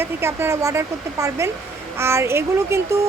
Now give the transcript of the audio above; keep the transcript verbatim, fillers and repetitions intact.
থেকে আপনারা অর্ডার করতে পারবেন। আর এগুলো কিন্তু।